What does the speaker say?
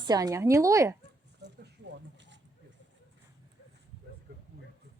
Сяня, гнилое? Да ты шо, ну.